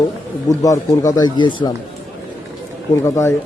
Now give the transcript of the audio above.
বুধবার কলকাতায় গিয়েছিলাম। কলকাতায়।